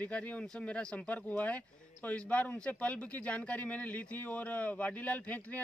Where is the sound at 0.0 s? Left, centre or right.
Left.